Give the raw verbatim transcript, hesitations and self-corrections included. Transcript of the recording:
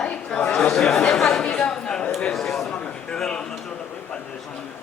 అదే పని మీద ఉన్నారు. మెటీరియల్ ఉన్న చోట పోయి పనిచేసాం.